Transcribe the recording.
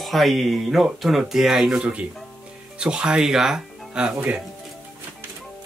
ハイとの出会いの時、そう、ハイが、あ、OK。